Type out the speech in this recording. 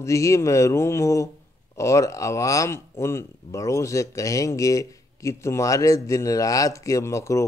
ही महरूम हो। और अवाम उन बड़ों से कहेंगे कि तुम्हारे दिन रात के मकरो।